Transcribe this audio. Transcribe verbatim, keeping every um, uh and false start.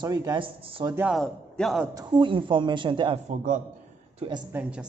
Sorry guys, so there are there are two information that I forgot to explain just.